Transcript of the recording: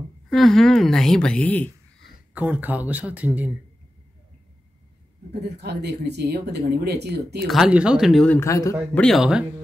नहीं भाई, कौन खाओगे साउथ इंडियन? कदे खा के देखनी चाहिए, कदे घनी बढ़िया चीज होती है। खा लियो साउथ इंडियन, वो दिन खाए तो बढ़िया हो है।